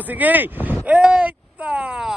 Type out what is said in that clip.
Consegui! Eita!